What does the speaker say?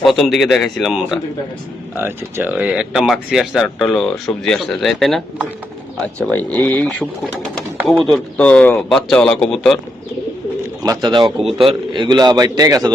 প্রথম দিকে দেখাইছিলাম আমরা। প্রথম দিকে দেখাইছি। আচ্ছা আচ্ছা, ওই একটা মাক্সি আসছে আর একটা হলো সবজি আসছে, তাই না? আচ্ছা ভাই, এই সব কবুতর তো বাচ্চাওয়ালা কবুতর, বাচ্চা দেওয়া কবুতর, এগুলা ভাই ট্যাগ আছে।